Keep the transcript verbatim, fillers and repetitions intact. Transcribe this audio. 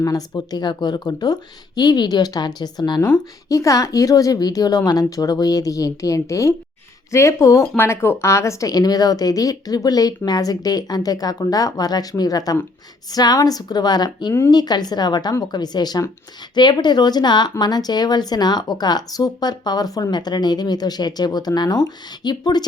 మనస్ఫూర్తిగా కోరుకుంటూ ఈ వీడియో స్టార్ట్ చేస్తున్నాను. ఇక ఈరోజు వీడియోలో మనం చూడబోయేది ఏంటి అంటే, రేపు మనకు ఆగస్టు ఎనిమిదవ తేదీ triple eight magic day, అంతేకాకుండా వరలక్ష్మి వ్రతం, శ్రావణ శుక్రవారం ఇన్ని కలిసి రావటం ఒక విశేషం. రేపటి రోజున మనం చేయవలసిన ఒక super powerful method అనేది మీతో షేర్ చేయబోతున్నాను. ఇప్పుడు.